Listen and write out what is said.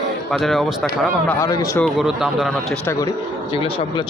বাজারের অবস্থা খারাপ। আমরা আরও কিছু গরুর দাম জানানোর চেষ্টা করি, যেগুলো সবগুলো।